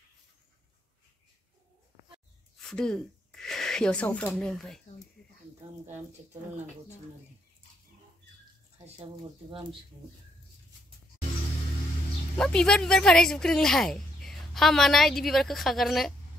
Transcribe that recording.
फुदो बेयाव सावफ्रामदो। ओमफ्राय खनथाम गाहाम ट्रेक्टर होनांगौ थिनालि खासियाबो हरदोबा हामसिगौमोन। मा बिबार बिबार बानायजोबखो नोंलाय? हामाना इदि बिबारखौ खागारनो।